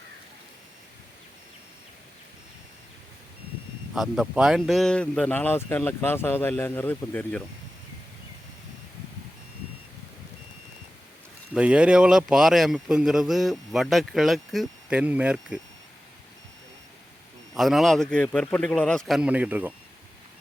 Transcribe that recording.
அந்த பாயிண்ட்டு இந்த நாலாவது ஸ்கேனில் கிராஸ் ஆகுதா இல்லையாங்கிறது இப்போ தெரிஞ்சிடும். இந்த ஏரியாவில் பாறை அமைப்புங்கிறது வடகிழக்கு தென்மேற்கு. அதனால் அதுக்கு பெர்பெண்டிகுலராக ஸ்கேன் பண்ணிக்கிட்டு இருக்கோம்.